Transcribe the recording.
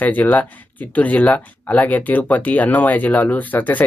జిల్లా, చిత్తూరు జిల్లా, అలాగే తిరుపతి, అన్నమయ్య జిల్లాలు, సత్యసాయి.